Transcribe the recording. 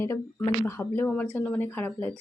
এটা মানে ভাবলেও আমার যেন মানে খারাপ লাগছে।